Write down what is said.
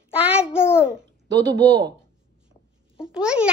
나도. 너도 뭐?